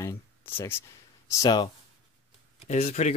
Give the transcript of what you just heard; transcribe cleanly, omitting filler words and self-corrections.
6. So it is a pretty